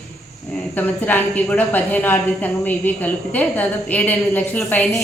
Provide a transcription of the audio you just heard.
సంవత్సరానికి కూడా 15 ఆర్థిక సంఘం ఇవి కలిపితే దాదాపు 7-8 లక్షల పైనే.